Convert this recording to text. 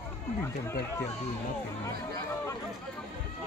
Lindenberg Tiaduina.